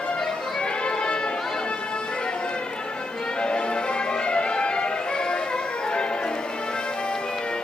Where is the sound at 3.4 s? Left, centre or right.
Left.